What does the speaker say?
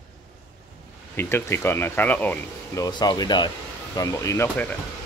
Hình thức thì còn khá là ổn, đồ so với đời, toàn bộ inox hết ạ.